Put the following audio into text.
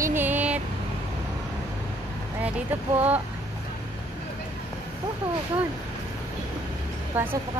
Init. Kaya dito po. Oh, come on. Pasok po.